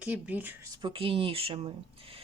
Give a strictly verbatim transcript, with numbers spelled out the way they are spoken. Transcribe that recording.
Більш спокійнішими.